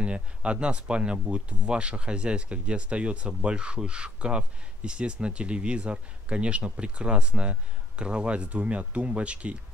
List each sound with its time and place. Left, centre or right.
0.0 s speech: right